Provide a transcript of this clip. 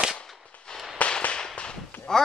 All